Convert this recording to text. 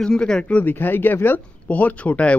उनका कैरेक्टर दिखाया गया फिलहाल बहुत छोटा है।